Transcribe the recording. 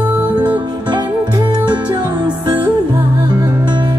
Em theo chồng xứ lạ.